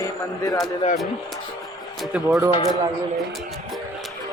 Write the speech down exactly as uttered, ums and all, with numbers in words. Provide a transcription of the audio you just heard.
मंदिर आलेलो आहे आम्ही. इथे बोर्ड वगैरे लागलेलं आहे.